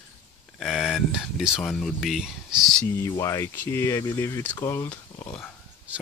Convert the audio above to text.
And this one would be CYK, I believe it's called, or